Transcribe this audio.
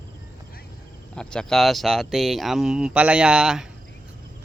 At saka sa ating ampalaya.